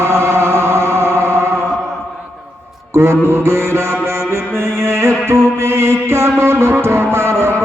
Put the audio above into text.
কোন গ্রামের মেয়ে তুমি, কেমন তোমার?